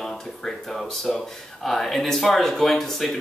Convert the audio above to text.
on to create those. So, and as far as going to sleep and